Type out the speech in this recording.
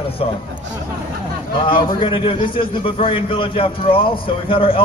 Song. We're going to do, this is the Bavarian Village after all, so we've had our